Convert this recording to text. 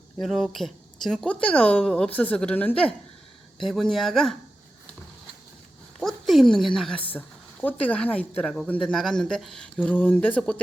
요렇게 지금 꽃대가 없어서 그러는데 베고니아가 꽃대 있는 게 나갔어. 꽃대가 하나 있더라고. 근데 나갔는데 요런 데서 꽃대.